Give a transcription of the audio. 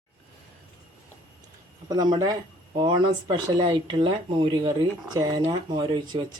അപ്പോൾ നമ്മുടെ ഓണം സ്പെഷ്യലായിട്ടുള്ള മോരുകറി, ചേന മോരൊഴിച്ച് വെച്ച്.